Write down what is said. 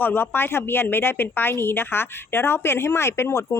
ก่อนว่าป้ายทะเบียนไม่ได้เป็นป้ายนี้นะคะ เดี๋ยวเราเปลี่ยนให้ใหม่เป็นหมวดกรุง